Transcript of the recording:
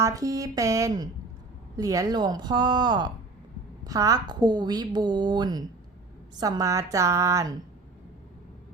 พี่เป็น เหรียญหลวงพ่อ พระครูวิบูลย์ สมาจารย์